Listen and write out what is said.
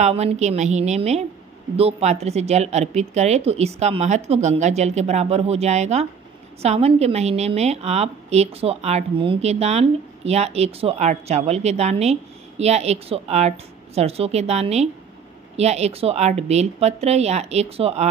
सावन के महीने में दो पात्र से जल अर्पित करें तो इसका महत्व गंगा जल के बराबर हो जाएगा। सावन के महीने में आप 108 मूंग के दान या 108 चावल के दाने या 108 सरसों के दाने या 108 बेलपत्र या 108।